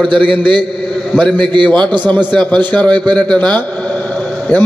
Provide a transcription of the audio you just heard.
జరిగింది. మరి మీకు ఈ వాటర్ సమస్య పరిష్కారం అయిపోయినట్టేనా?